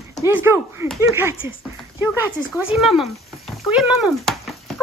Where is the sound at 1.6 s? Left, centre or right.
Centre.